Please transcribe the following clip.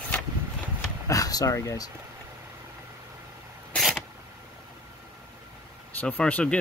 Sorry, guys. So far, so good.